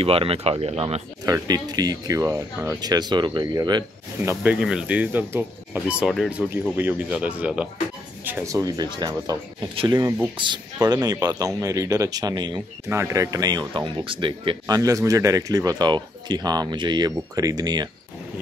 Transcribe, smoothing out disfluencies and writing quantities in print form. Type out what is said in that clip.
बार में खा गया था मैं। 33 QR, 600 रुपये की। अबे 90 की मिलती थी तब तो, अभी 100-150 की हो गई होगी ज़्यादा से ज़्यादा। 600 की बेच रहे हैं बताओ। एक्चुअली मैं बुक्स पढ़ नहीं पाता हूँ, मैं रीडर अच्छा नहीं हूँ, इतना अट्रैक्ट नहीं होता हूँ बुक्स देख के, अनलेस मुझे डायरेक्टली पता हो कि हाँ मुझे ये बुक ख़रीदनी है।